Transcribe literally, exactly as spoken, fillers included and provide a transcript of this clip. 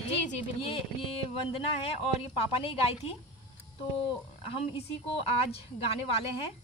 जी जी बिल्कुल। ये ये वंदना है और ये पापा ने ही गाई थी, तो हम इसी को आज गाने वाले हैं।